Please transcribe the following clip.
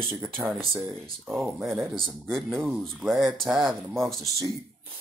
District attorney says. Oh, man, that is some good news. Glad tidings amongst the sheep.